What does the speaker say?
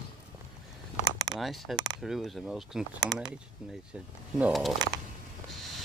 And I said Peru is the most contaminated, and they said, no.